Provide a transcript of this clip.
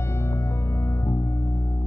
(no speech)